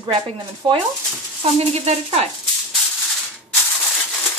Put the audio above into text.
Wrapping them in foil, so I'm going to give that a try.